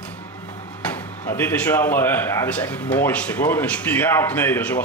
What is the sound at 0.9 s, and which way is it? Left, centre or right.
Speech, centre.